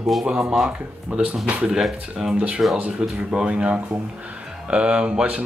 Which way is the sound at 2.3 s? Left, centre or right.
Right.